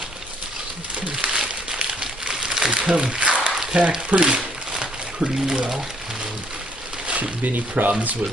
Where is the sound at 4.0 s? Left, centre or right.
Right.